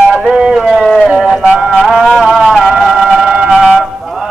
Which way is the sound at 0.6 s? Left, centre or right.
Centre.